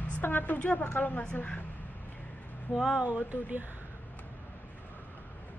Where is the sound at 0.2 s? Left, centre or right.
Left.